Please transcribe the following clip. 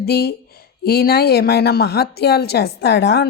ఈయన ఏమైనా మహత్యాలు చేస్తాడా?